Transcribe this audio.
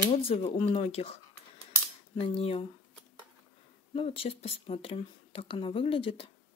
Отзывы у многих на нее. Ну вот сейчас посмотрим. Так она выглядит.